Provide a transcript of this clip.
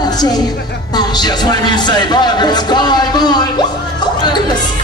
Birthday bash. Yes, whatever you say. Bye, everyone. Bye, bye. Oh, goodness.